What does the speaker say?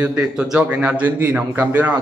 Vi ho detto, gioca in Argentina, un campionato